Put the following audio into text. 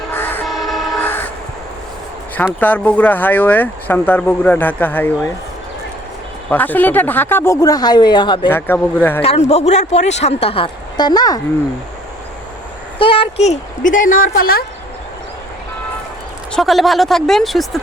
Santahar Bogura highway, Santahar Bogura Dhaka highway. আসলে এটা Dhaka Bogura highway হবে, ঢাকা বগুড়া হাইওয়ে, কারণ বগুড়ার পরে সান্তাহার, তাই না? তো আর কি, বিদায় নেওয়ার পালা। সকালে ভালো থাকবেন, সুস্থ।